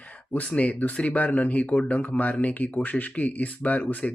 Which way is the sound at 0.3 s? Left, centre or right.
Left.